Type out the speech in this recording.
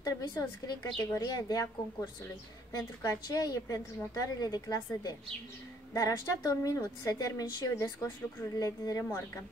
Trebuie să o înscrii în categoria D a concursului, pentru că aceea e pentru motoarele de clasă D. Dar așteaptă un minut să termin și eu de scos lucrurile din remorcă.